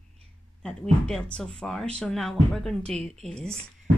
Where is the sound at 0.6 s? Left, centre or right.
Centre.